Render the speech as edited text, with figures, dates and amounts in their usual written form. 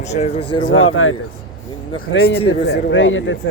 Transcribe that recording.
Вже розірвав Звертайтесь. їх. Він на хресті Прийняти це, прийняти розірвав їх. це.